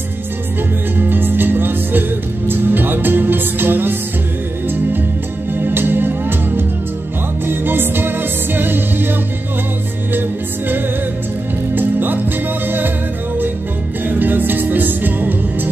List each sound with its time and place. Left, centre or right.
0.9 s music: right
5.6 s music: right
11.7 s music: right
14.0 s music: right